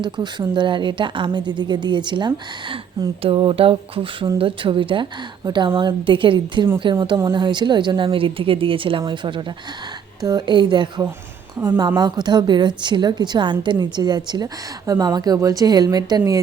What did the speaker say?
খুব সুন্দর। আর এটা আমি দিদিকে দিয়েছিলাম, তো ওটাও খুব সুন্দর ছবিটা। ওটা আমার দেখে ঋদ্ধির মুখের মতো মনে হয়েছিল, ওই জন্য আমি ঋদ্ধিকে দিয়েছিলাম ওই ফটোটা। তো এই দেখো, ওর মামা কোথাও বেরোচ্ছিলো, কিছু আনতে নিচে যাচ্ছিলো, ওর মামাকেও বলছে হেলমেটটা নিয়ে।